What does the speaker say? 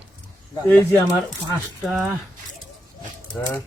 এই যে আমার পাঁচটা। একটা।